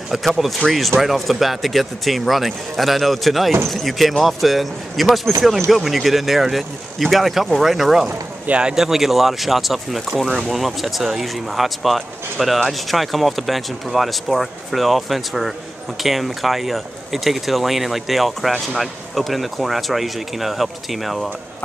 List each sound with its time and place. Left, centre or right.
0.1 s speech: centre
8.5 s a man's voice: centre
8.7 s speech: centre